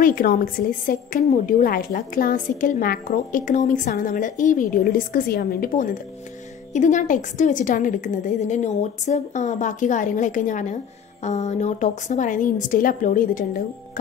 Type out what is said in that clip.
എക്കണോമിക്സിലെ second മൊഡ്യൂളായിട്ടുള്ള classical macro economics ആണ് നമ്മൾ ഈ വീഡിയോയിൽ ഡിസ്കസ് ചെയ്യാൻ വേണ്ടി പോകുന്നത്. ഇത് ഞാൻ ടെക്സ്റ്റ് വെച്ചിട്ടാണ് എടുക്കുന്നത്. ഇതിന്റെ നോട്ട്സ് ബാക്കി കാര്യങ്ങളൊക്കെ ഞാൻ നോട്ടോക്സ് എന്ന് പറയുന്ന ഇൻസ്റ്റയിൽ അപ്ലോഡ് ചെയ്തിട്ടുണ്ട്.